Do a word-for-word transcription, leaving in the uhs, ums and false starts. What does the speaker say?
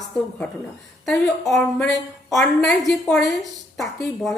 বাস্তব ঘটনা। তাই মানে অন্যায় যে করে তাকেই বলা।